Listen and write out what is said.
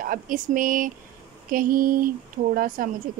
अब इसमें कहीं थोड़ा सा मुझे।